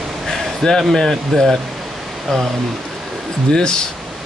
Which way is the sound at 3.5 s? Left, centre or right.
Left.